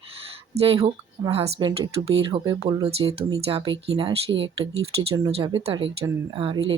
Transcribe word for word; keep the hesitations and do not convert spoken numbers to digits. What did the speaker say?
যাই হোক, আমার হাজব্যান্ড একটু বের হবে, বলল যে তুমি যাবে কি না, সে একটা গিফটের জন্য যাবে, তার একজন রিলেটিভ।